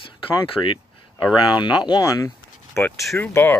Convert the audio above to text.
Concrete around not one, but two bars.